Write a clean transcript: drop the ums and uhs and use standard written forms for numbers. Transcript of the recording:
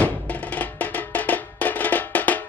(no speech)